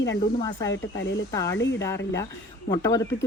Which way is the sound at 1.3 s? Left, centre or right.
Centre.